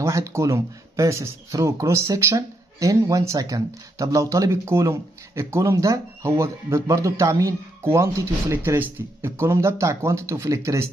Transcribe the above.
1 coulomb passes through cross section in 1 second. طب لو طالب ال coulomb، ال coulomb ده هو برضو بتاع مين؟ Quantity of electricity. ال coulomb ده بتاع quantity of electricity.